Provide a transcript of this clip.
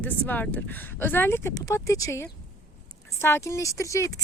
Faydası vardır. Özellikle papatya çayı sakinleştirici etkisi.